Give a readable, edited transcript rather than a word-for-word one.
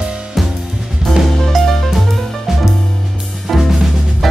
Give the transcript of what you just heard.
(no speech)